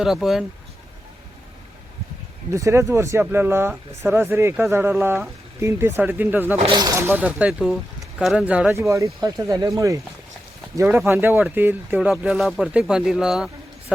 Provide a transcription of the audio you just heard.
तर आपण दुसऱ्याच वर्षी आपल्याला सरासरी एका झाडाला 3 ते 3.5 डझनापर्यंत आंबा धरता येतो, कारण झाडाची वाढी फास्ट झाल्यामुळे जेवढ्या फांद्या वाढतील तेवढं आपल्याला प्रत्येक फांदीला.